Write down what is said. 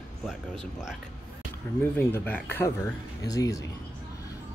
Black goes in black. Removing the back cover is easy.